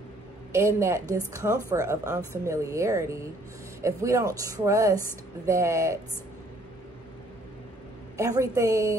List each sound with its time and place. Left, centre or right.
0.5 s speech: centre
8.2 s speech: centre